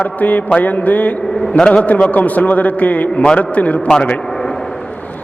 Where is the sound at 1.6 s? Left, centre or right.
Left.